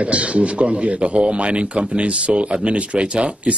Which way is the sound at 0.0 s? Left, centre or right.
Right.